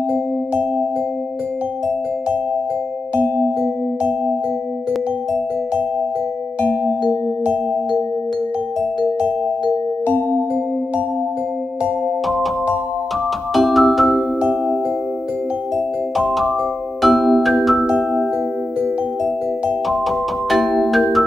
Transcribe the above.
(no speech)